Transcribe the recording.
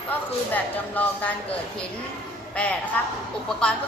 ก็คือแบบจำลองการเกิดหินแปรนะครับ อุปกรณ์ก็